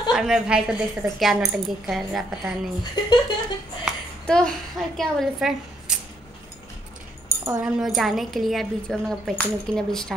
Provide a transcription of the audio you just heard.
और मेरे भाई को देखते तो क्या नौटंकी कर रहा पता नहीं। तो और क्या बोले फ्रेंड, और हम लोग जाने के लिए अभी जो हम लोग पैकिंग वैकिंग अभी स्टार्ट।